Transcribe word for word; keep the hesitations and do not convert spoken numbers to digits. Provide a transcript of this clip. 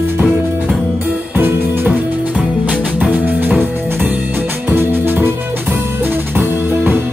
(no speech)